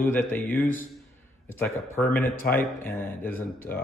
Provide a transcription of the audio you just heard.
That they use. It's like a permanent type and it isn't.